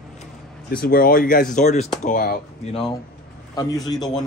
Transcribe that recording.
This is where all you guys' orders go out, you know? I'm usually the one